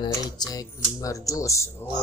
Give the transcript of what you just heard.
Reject Merjus.